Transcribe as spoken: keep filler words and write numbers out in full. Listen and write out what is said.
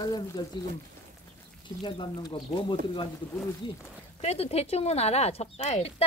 딸내미들 지금 김장 담는 거 뭐 뭐 들어간지도 모르지? 그래도 대충은 알아. 젓갈. 일단.